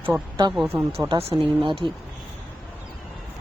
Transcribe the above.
தொட்டால் போதும், தொட்டா சனி மாதிரி.